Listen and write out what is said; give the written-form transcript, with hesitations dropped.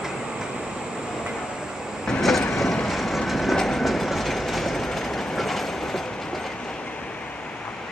(no speech)